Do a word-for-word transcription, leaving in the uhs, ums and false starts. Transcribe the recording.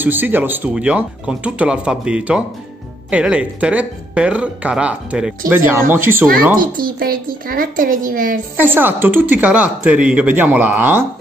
Sussidi allo studio con tutto l'alfabeto e le lettere per carattere. Ci sono Vediamo, ci sono tanti tipi di caratteri diversi. Esatto, tutti i caratteri. Vediamo la A.